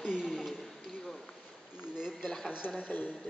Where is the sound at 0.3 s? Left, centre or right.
Centre.